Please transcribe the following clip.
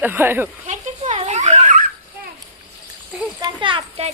દબાયો. કશું આપતા.